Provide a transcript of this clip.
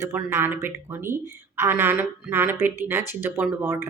చింతపండు నానబెట్టుకొని ఆ నానబెట్టిన చింతపండు వాటర్.